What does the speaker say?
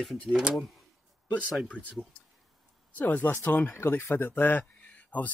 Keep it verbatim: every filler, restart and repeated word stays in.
Different to the other one, but same principle. So as last time, got it fed up there. Obviously.